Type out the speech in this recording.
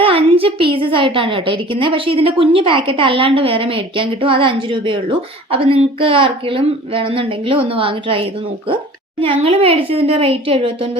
5 pieces ആയിട്ടാണ് കേട്ടോ ഇരിക്കുന്നത്. പക്ഷേ ഇതിന്റെ കുഞ്ഞു പാക്കറ്റ് അല്ലാണ്ട് വേറെ മേടിക്കാൻ കിട്ടും. അത് 5 രൂപയേ ഉള്ളൂ. അപ്പോൾ നിങ്ങൾക്ക് ആർക്കെങ്കിലും വേണമെന്നുണ്ടെങ്കിൽ ഒന്ന് വാങ്ങി ട്രൈ ചെയ്ത് നോക്ക്. ഞങ്ങൾ മേടിച്ചതിന്റെ റേറ്റ് 79.